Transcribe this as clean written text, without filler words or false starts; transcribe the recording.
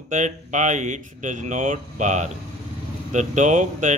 That bites does not bark. The dog that